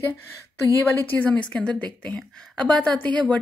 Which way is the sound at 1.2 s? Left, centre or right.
Centre.